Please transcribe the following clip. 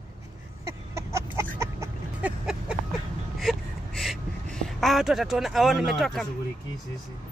Ah, watu watatuona. Oh, nimetoka. Hatushughulikii sisi.